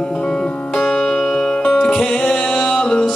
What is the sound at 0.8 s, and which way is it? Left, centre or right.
Music, centre.